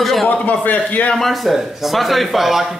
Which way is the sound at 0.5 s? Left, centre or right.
Left.